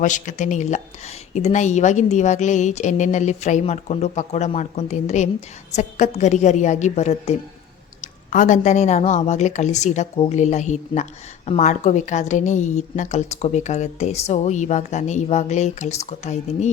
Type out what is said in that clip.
ಅವಶ್ಯಕತೆಯೇ ಇಲ್ಲ. ಇದನ್ನು ಇವಾಗಿಂದ ಇವಾಗಲೇ ಎಣ್ಣೆಯಲ್ಲಿ ಫ್ರೈ ಮಾಡಿಕೊಂಡು ಪಕೋಡ ಮಾಡ್ಕೊಂಡು ತಿಂದರೆ ಸಖತ್ ಗರಿ ಗರಿಯಾಗಿ ಬರುತ್ತೆ. ಹಾಗಂತಾನೆ ನಾನು ಆವಾಗಲೇ ಕಲಸಿ ಇಡೋಕ್ಕೆ ಹೋಗಲಿಲ್ಲ. ಹಿಟ್ಟನ್ನ ಮಾಡ್ಕೋಬೇಕಾದ್ರೇ ಈ ಹಿಟ್ಟನ್ನ ಕಲಿಸ್ಕೋಬೇಕಾಗತ್ತೆ. ಸೊ ಇವಾಗ ತಾನೇ ಇವಾಗಲೇ ಕಲಿಸ್ಕೊತಾ ಇದ್ದೀನಿ.